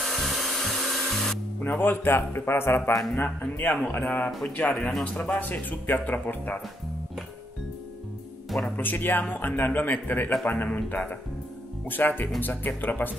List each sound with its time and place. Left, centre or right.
0.0 s tools: centre
1.6 s speech: left
8.7 s speech: left